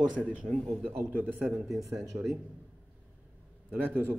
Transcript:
Fourth edition out of the 17th century, the letters of